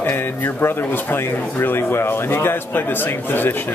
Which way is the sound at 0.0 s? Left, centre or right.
Left.